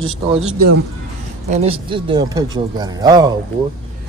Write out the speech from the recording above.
Stars. This damn, man, this damn Pedro got it all, boy.